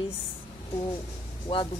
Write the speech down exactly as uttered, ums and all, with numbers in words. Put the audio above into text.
O, o adubo.